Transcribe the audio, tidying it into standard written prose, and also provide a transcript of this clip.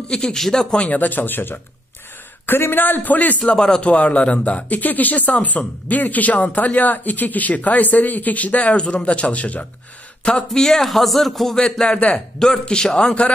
2 kişi de Konya'da çalışacak. Kriminal polis laboratuvarlarında 2 kişi Samsun, 1 kişi Antalya, 2 kişi Kayseri, 2 kişi de Erzurum'da çalışacak. Takviye hazır kuvvetlerde 4 kişi Ankara,